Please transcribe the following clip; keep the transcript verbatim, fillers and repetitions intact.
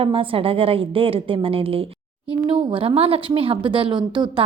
ಸಡಗರ ಇದ್ದೇ ಇರುತ್ತೆ ಮನೆಯಲ್ಲಿ. ಇನ್ನು ವರಮಹಾಲಕ್ಷ್ಮಿ ಹಬ್ಬದಲ್ಲಂತೂ.